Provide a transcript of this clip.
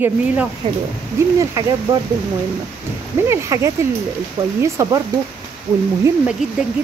جميلة وحلوة. دي من الحاجات برضو المهمة. من الحاجات الكويسة برضو والمهمة جدا جدا.